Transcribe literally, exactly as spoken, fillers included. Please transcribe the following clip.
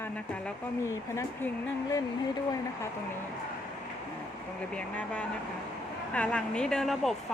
านนะคะ แล้วก็มีพนักพิงนั่งเล่นให้ด้วยนะคะ ตรงนี้ ตรงระเบียงหน้าบ้านนะคะ อ่าหลังนี้เดินระบบไฟ